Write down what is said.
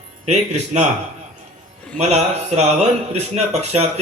हे कृष्णा, मला श्रावण कृष्ण पक्षातील.